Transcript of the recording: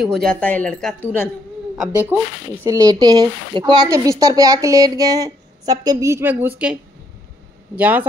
हो जाता है लड़का तुरंत। अब देखो इसे लेटे हैं, देखो आके बिस्तर पे आके लेट गए हैं, सबके बीच में घुस के। जहाँ।